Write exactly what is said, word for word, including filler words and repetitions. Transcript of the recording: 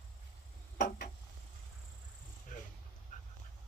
And seven.